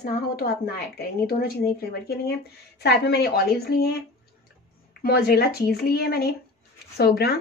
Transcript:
ना हो तो आप ना ऐड करेंगे, दोनों चीज़ें फ्लेवर के लिए। साथ में मैंने ऑलिव्स लिए हैं, मोज़रेला चीज़ ली है मैंने 100 ग्राम।